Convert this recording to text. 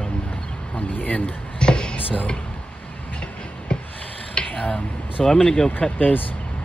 On the end. So I'm gonna go cut those.